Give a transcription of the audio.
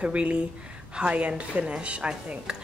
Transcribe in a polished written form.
A really high-end finish, I think.